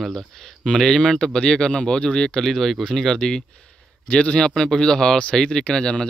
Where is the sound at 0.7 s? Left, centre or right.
Left.